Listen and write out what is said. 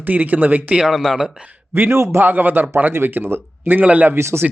ിരിക്കുന്ന വ്യക്തിയാണെന്നാണ് വിനു ഭാഗവതർ പറഞ്ഞു വെക്കുന്നത്. നിങ്ങളെല്ലാം വിശ്വസിച്ചു.